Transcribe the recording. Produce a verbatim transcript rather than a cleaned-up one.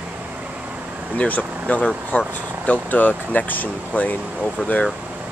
And there's another parked Delta Connection plane over there.